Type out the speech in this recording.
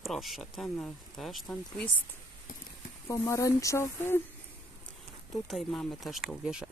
Proszę, ten też, ten twist pomarańczowy. Tutaj mamy też tą wieżę.